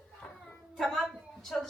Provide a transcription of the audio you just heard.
Tamam, çalış.